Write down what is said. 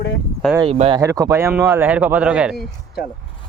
હે ભાઈ, હેરખો પાય એમ નો હાલે, હેરખો પથરો કર. ચાલો.